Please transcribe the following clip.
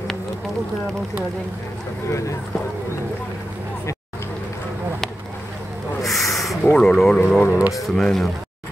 Oh là là là là là là, cette main.